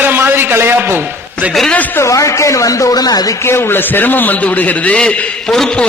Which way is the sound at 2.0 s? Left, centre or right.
Left.